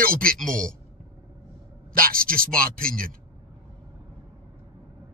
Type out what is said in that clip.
Little bit more. That's just my opinion.